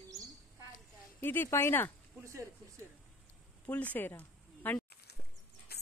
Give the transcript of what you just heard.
ఇది పైన పులిసేరా.